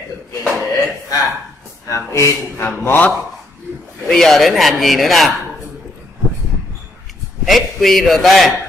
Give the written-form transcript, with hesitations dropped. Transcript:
Cực kỳ dễ ha. Hàm in, hàm mod. Bây giờ đến hàm gì nữa nào? SQRT.